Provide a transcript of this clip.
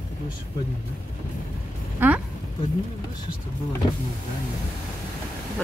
Больше подними. А? Подними выше, чтобы было видно здание.